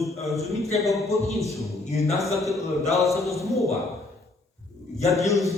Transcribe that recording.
Розуміти треба по-іншому. І в нас закладалася розмова. Я ділився.